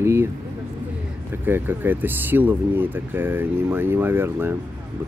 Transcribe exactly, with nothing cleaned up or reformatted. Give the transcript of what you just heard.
Такая какая-то сила в ней, такая неимоверная.